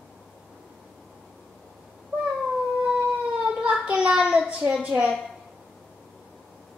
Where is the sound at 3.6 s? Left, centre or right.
Right.